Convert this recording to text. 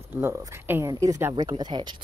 love, and it is directly attached.